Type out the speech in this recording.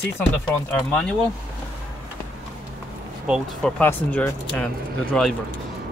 Seats on the front are manual, both for passenger and the driver.